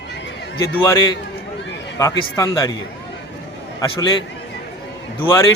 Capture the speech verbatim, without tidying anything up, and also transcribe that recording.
যে দুয়ারে পাকিস্তান দাঁড়িয়ে, আসলে দুয়ারে।